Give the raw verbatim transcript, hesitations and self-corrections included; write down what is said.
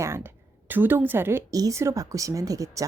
Do 동사를 eat으로 바꾸시면 되겠죠.